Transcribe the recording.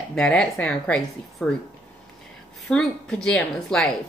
Now that sounds crazy. Fruit pajamas, like.